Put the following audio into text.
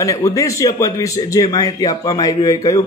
અને ઉદ્દેશ્ય પદ વિશે જે માહિતી આપવામાં આવી હોય કયું?